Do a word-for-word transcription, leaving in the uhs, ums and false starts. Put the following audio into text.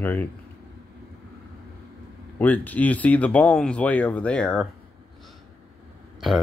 Right. Which, you see the bones way over there. Uh,